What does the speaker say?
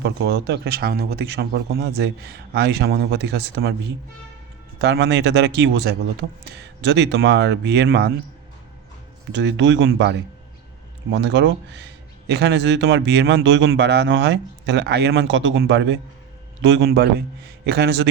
সম্পর্ক বলো তো? একটা সমানুপাতিক সম্পর্ক না, যে আই সমানুপাতিক হচ্ছে তোমার ভি? তার মানে এটা দ্বারা কী বোঝায় বলো তো? যদি তোমার ভি এর মান যদি 2 গুণ বাড়ে, মনে করো এখানে যদি তোমার ভি এর মান 2 গুণ বাড়ানো হয়, তাহলে আই এর মান কত গুণ বাড়বে? 2 গুণ বাড়বে। এখানে যদি